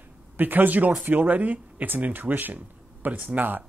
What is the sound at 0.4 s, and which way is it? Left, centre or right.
Speech, right.